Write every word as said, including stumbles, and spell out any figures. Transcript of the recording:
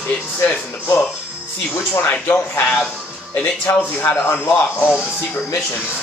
It says in the book, see which one I don't have, and it tells you how to unlock all the secret missions.